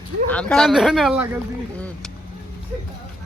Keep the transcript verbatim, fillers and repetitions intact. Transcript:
आमचा कांदे न्यायला लागेल ती. हम्म.